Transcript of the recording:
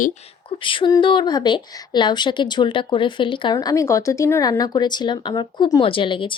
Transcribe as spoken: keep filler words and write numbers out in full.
খুব সুন্দরভাবে লাউ শাকের ঝোলটা করে ফেলি, কারণ আমি গতদিনও রান্না করেছিলাম, আমার খুব মজা লেগেছে।